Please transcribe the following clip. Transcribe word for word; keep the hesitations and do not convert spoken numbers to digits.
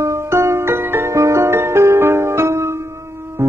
(no speech)